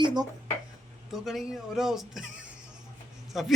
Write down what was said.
നോക്കുകയാണെങ്കിൽ ഓരോ അവസ്ഥ. സഫി.